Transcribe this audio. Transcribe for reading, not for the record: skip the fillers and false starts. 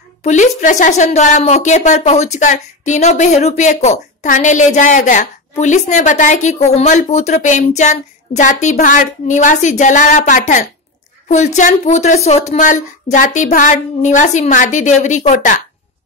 Police प्रशासन द्वारा मौके पर पहुंचकर तीनों बहरूपिये को थाने ले जाया गया। पुलिस ने बताया कि कोमल पुत्र प्रेमचंद जाति भाट निवासी जलारा पाटन, फूलचंद पुत्र सोथमल जाति भाट निवासी मादी देवरी कोटा।